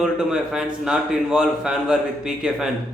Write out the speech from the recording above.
Told to my fans not to involve fan war with PK fans.